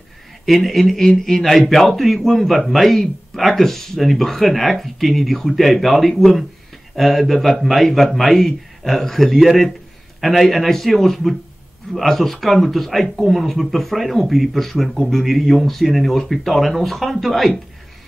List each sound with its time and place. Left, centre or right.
0.5 s a man's voice: centre